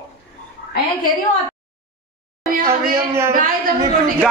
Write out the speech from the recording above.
अयां कह रही हूँ। अभी हम यहाँ गाय तो रोटी।